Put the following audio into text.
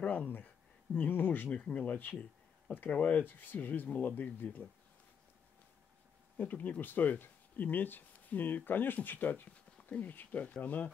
Странных, ненужных мелочей открывает всю жизнь молодых битлов. Эту книгу стоит иметь и, конечно, читать. Конечно, читать. Она